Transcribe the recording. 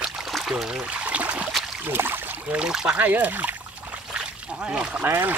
ជួយ យកប៉ះហើយ ក្តាម។